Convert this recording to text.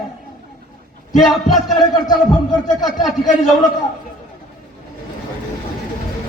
ते आपल्याच कार्यकर्त्याला फोन करते का त्या ठिकाणी जाऊ नका.